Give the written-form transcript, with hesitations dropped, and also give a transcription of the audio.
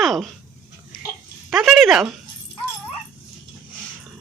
তাড়াতাড়ি দাও।